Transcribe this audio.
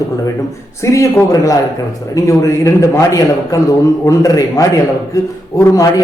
கொள்ள வேண்டும். சிறிய கோபுரங்களாக இருக்கிற பட்சத்தில் நீங்கள் ஒரு 2 மாடி அளவுக்கு அல்லது 1.5 மாடி அளவுக்கு, 1 மாடி.